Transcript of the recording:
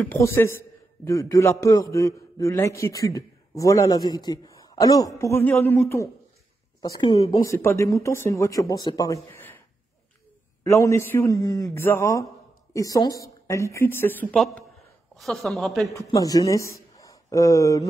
Process de la peur, de l'inquiétude. Voilà la vérité. Alors, pour revenir à nos moutons, parce que bon, c'est pas des moutons, c'est une voiture, bon, c'est pareil. Là, on est sur une Xsara essence, un liquide 16 soupapes. Ça me rappelle toute ma jeunesse.